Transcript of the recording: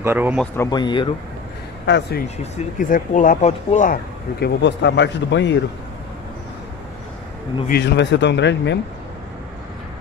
Agora eu vou mostrar o banheiro. Ah, gente, se quiser pular, pode pular, porque eu vou mostrar a parte do banheiro. No vídeo não vai ser tão grande mesmo.